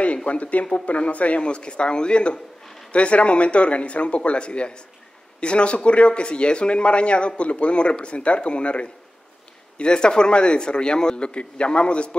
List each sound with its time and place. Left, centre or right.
0.0 s speech: left
1.4 s speech: left
2.6 s a sound: centre
2.9 s speech: left